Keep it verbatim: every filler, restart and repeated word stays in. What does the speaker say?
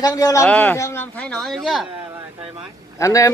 Thằng điều làm gì thì làm thay nó chứ. Anh em.